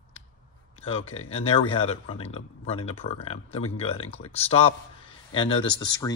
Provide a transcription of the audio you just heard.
Okay, and there we have it running the program. Then we can go ahead and click stop, and notice the screen.